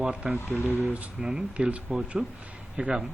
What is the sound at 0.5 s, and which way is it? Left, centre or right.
Speech, left.